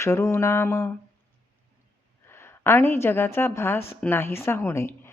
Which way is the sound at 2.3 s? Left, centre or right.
Left.